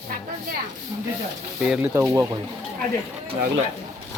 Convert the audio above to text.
पेरली तर उवा पाहिजे. लागलं.